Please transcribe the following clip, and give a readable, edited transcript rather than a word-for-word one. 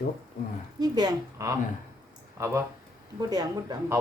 จก ยิกแดง เอา เอาปะ บ่แดงบ่ดำ